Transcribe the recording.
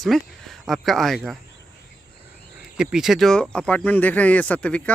में आपका आएगा। ये पीछे जो अपार्टमेंट देख रहे हैं ये सत्विका